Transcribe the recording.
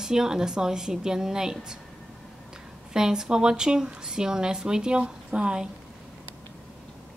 And 羧乙烯点 net. Thanks for watching. See you next video. Bye.